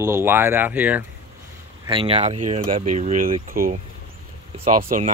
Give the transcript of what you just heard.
A little light out here, hang out here, that'd be really cool. It's also